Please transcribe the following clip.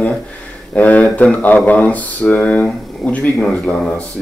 ten awans udźwignąć dla nas.